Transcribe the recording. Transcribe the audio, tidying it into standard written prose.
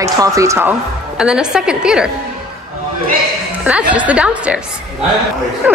Like 12 feet tall. And then a second theater. And that's just the downstairs.